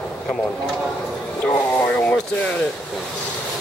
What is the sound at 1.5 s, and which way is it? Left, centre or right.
Speech, left.